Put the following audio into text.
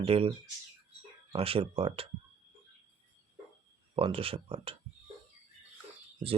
Del আঁশের পাট, 50 পাট।